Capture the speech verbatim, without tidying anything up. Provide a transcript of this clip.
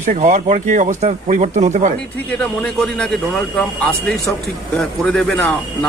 হওয়ার পর কি অবস্থার পরিবর্তন হতে পারে? আমি ঠিক এটা মনে করি না যে ডোনাল্ড ট্রাম্প আসলেই সব ঠিক আহ, করে দেবে না। না।